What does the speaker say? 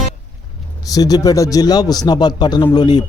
సిద్దిపేట జిల్లా హుస్నాబాద్ పట్టణంలోని